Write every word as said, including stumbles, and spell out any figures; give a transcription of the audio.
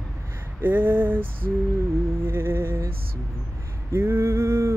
Yesu, Yesu, you.